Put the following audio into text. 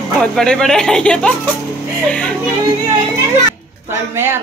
बहुत बड़े बड़े हैं ये तो। तो मैं।